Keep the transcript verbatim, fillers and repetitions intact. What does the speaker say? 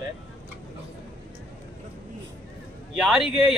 ಯಾರಿಗೆ.